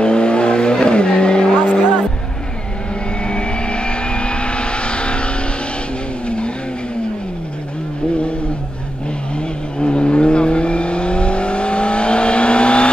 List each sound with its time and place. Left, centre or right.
0.0 s vehicle: left
1.7 s music: left
3.3 s vehicle: left
9.8 s vehicle: left